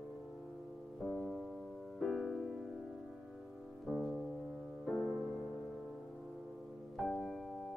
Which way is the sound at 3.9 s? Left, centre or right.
Centre.